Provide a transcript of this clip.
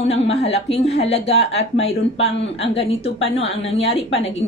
Ng mahalaking halaga at mayroon pang ang ganito pa, no, ang nangyari pa, naging